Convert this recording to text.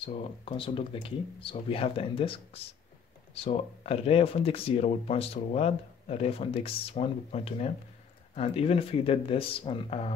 So console log the key. So we have the index. So array of index 0 will point to Rawad, array of index 1 will point to name. And even if we did this on a